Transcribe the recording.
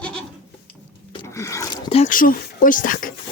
Так що ось так.